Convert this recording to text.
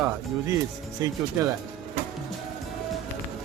อยู่ที่ 4 จุดนี่แหละ